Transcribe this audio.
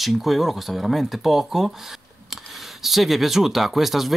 5 euro, costa veramente poco. Se vi è piaciuta questa